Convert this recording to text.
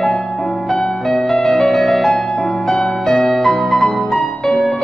(no speech)